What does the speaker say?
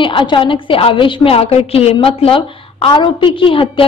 अचानक से आवेश में आकर किए, मतलब आरोपी की हत्या।